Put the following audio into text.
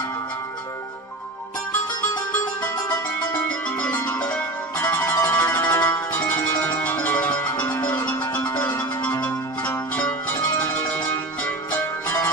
(no speech)